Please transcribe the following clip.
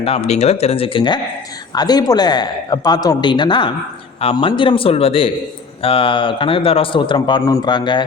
அப்படிங்கிறத தெரிஞ்சுக்குங்க. அதே போல் பார்த்தோம் அப்படின்னா மந்திரம் சொல்வது, கனகதாரா ஸ்தோத்திரம் பாடணுன்றாங்க.